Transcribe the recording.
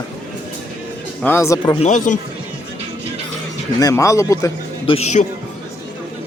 А за прогнозом не мало бути дощу.